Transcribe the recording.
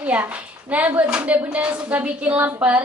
Ya. Nah, buat bunda-bunda yang suka bikin lemper,